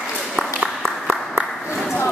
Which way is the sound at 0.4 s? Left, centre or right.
Right.